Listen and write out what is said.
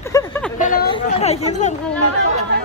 ฮัลโหลถ่ายคลิปส่งครู